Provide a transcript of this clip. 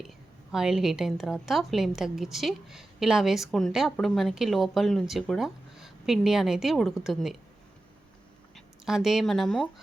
Oil heat అయిన తర్వాత flame తగ్గించి ఇలా వేసుకుంటే అప్పుడు మనకి లోపల నుంచి కూడా పిండి అనేది ఉడుకుతుంది. అదే మనము.